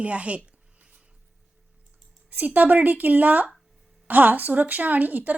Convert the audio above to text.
आहेत. सीताबर्डी किल्ला हा सुरक्षा आणि इतर.